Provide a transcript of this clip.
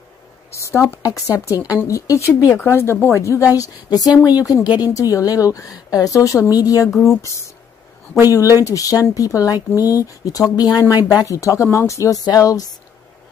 Stop accepting. And it should be across the board. You guys, the same way you can get into your little social media groups where you learn to shun people like me, you talk behind my back, you talk amongst yourselves.